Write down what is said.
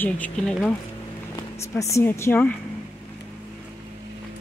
Gente, que legal. Espacinho aqui, ó.